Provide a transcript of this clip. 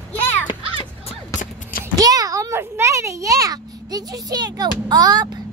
Yeah. Yeah, almost made it, yeah. Did you see it go up?